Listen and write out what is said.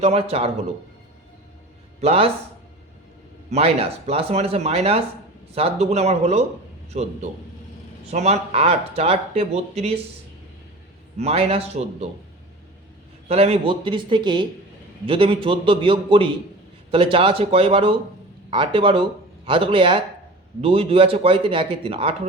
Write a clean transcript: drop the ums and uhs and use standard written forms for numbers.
আমার 4 হলো, plus minus, plus মাইনাসে মাইনাস, 7 দুগুণ আমার হলো 14, সমান 8, 4টে 32 মাইনাস 14। তাহলে আমি 32 থেকে যদি আমি 14 বিয়োগ করি, তাহলে 4 আছে কয় 12, 8-এ 12, হাতে করলে 1 2, 2 আছে কয় 3, 1-এ 3, 18।